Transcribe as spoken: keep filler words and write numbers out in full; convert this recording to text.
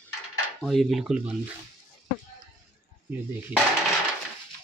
और ये बिल्कुल बंद। ये देखिए।